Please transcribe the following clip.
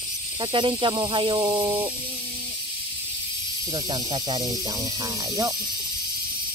たちゃれんちゃんもおはよう。ひろちゃん、たちゃれんちゃんおはよう。